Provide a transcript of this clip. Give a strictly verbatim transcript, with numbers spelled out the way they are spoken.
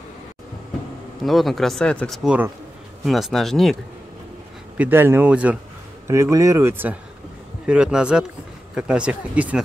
Ну вот он, красавец Explorer. У нас ножник. Педальный узел регулируется вперед-назад, как на всех истинных.